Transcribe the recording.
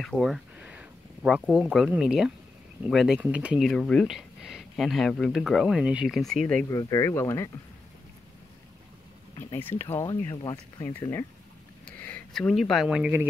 4 Rockwool grown media, where they can continue to root and have room to grow. And as you can see, they grow very well in it. Get nice and tall, and you have lots of plants in there. So when you buy one, you're going to